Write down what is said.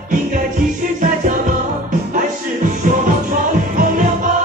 应该继续在家吗？还是说好穿红了吧？